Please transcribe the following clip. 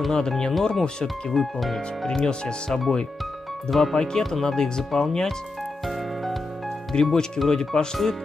Надо мне норму все-таки выполнить. Принес я с собой два пакета, надо их заполнять. Грибочки вроде пошли.